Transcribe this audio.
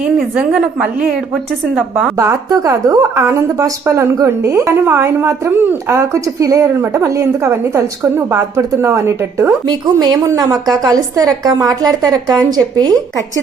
నిజంగా నాకు మళ్ళీ ఏడుపు వచ్చేసింది అబ్బా. బాధతో కాదు, ఆనంద బాష్పాలు అనుకోండి. కానీ మా ఆయన మాత్రం కొంచెం ఫీల్ అయ్యారు అనమాట, మళ్ళీ ఎందుకు అవన్నీ తలుచుకొని నువ్వు బాధపడుతున్నావు అనేటట్టు. మీకు మేమున్నామక్క, కలుస్తారక్క, మాట్లాడతారక్క అని చెప్పి.